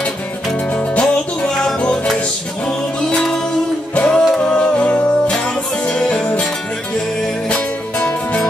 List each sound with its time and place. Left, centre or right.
0.7 s music: left
3.9 s music: centre
5.9 s music: centre